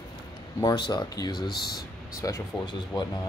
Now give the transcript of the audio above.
MARSOC uses, Special Forces, whatnot.